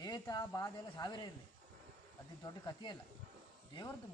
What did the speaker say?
ಏತ ಬಾಧೆ ಎಲ್ಲ ಸಾವಿರ ಇರಲಿ, ಅದು ದೊಡ್ಡ ಕಥೆಯಲ್ಲ. ದೇವ್ರದ್ದು.